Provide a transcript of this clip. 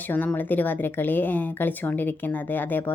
നമ്മൾ തിരുവാതിരക്കളി കളിച്ചുകൊണ്ടിരിക്കുന്നത്. അതേപോലെ.